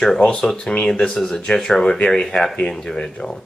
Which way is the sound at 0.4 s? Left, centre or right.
Centre.